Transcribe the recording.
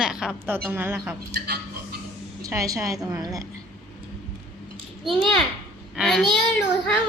แหละครับ ต่อตรงนั้นแหละครับ ใช่ใช่ตรงนั้นแหละ นี่เนี่ย อ่า อันนี้รูทั้ง